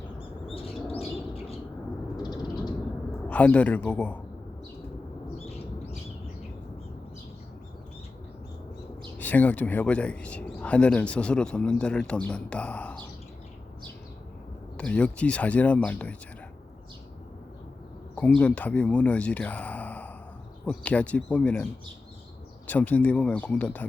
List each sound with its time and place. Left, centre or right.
0.5 s bird: left
3.2 s speech: centre
9.1 s speech: centre
14.8 s speech: centre
18.3 s speech: centre